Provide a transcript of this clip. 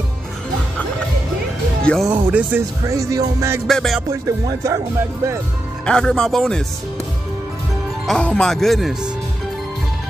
Yo, this is crazy on MaxBet, man. I pushed it one time on MaxBet after my bonus. Oh my goodness.